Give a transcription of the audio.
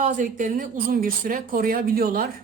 Tazeliklerini uzun bir süre koruyabiliyorlar.